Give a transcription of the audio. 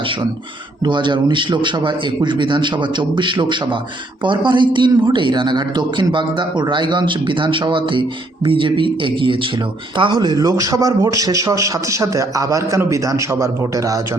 আসন। 2019 লোকসভা, 21 বিধানসভা, 24 লোকসভা, পরপর এই তিন ভোটেই রানাঘাট দক্ষিণ, বাগদা ও রায়গঞ্জ বিধানসভাতে বিজেপি এগিয়েছিল। তাহলে লোকসভার ভোট শেষ হওয়ার সাথে সাথে আবার কেন বিধানসভার ভোটের আয়োজন?